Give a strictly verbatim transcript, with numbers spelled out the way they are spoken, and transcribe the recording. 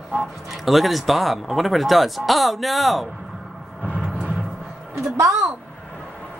Look at this bomb. I wonder what it does. Oh, no! The bomb.